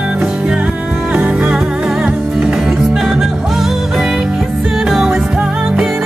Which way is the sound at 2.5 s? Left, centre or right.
Centre.